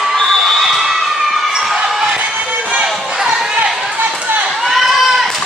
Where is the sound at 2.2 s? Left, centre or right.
Right.